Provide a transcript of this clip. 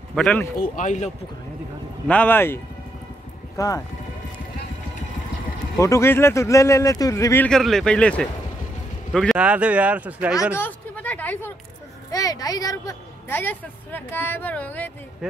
Button. O I love पुकारा दिखा दे। ना भाई कहाँ है? फोटो खींच ले तू, ले ले ले तू रिवील कर ले पहले से। रुक जा दे यार सब्सक्राइबर। हाँ, दोस्त की पता है, ढाई सौ, ए, ढाई हजार रुपये, 2500 सब्सक्राइबर हो गए थे।